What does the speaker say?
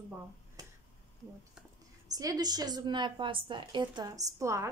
Зубам. Вот. Следующая зубная паста — это Сплат.